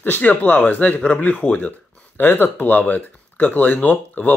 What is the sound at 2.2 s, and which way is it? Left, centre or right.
Speech, left.